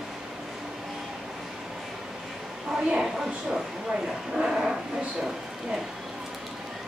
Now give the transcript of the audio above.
Oh, yeah, oh, sure, why not? Sure, yeah.